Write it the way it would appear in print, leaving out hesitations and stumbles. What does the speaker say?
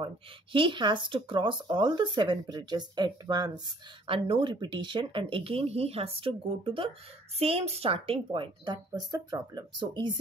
He has to cross all the 7 bridges at once and no repetition, and again he has to go to the same starting point. That was the problem. So is